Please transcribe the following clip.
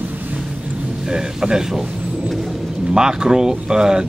Adesso macro.